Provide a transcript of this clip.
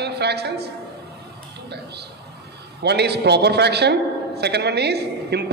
Fractions, two types. One is proper fraction, second one is improper.